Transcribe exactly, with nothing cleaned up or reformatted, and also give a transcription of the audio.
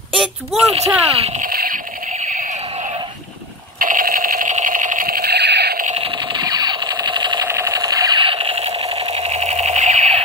It's war time!